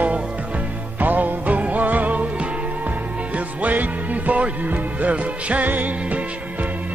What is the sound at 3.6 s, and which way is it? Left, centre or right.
Music, right.